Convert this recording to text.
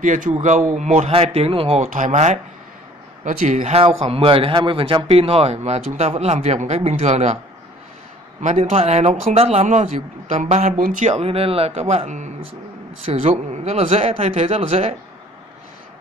Pikachu Go 1-2 tiếng đồng hồ thoải mái. Nó chỉ hao khoảng 10 đến 20% pin thôi mà chúng ta vẫn làm việc một cách bình thường được. Mà điện thoại này nó cũng không đắt lắm đâu, chỉ tầm 3-4 triệu, nên là các bạn sử dụng rất là dễ, thay thế rất là dễ.